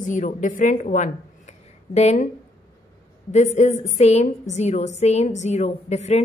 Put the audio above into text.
0, different 1. Then this is same 0, same 0, different.